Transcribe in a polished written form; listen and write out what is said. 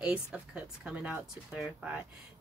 Ace of Cups coming out to clarify.